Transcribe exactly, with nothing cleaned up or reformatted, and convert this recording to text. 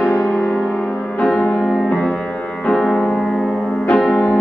(no speech)